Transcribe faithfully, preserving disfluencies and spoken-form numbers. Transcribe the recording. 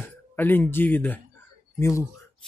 Олень Дэвида Милу.